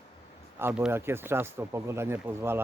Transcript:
Albo jak jest czas, to pogoda nie pozwala.